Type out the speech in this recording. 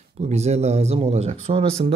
Bu bize lazım olacak. Sonrasında